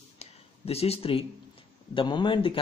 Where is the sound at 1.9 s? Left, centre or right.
Centre.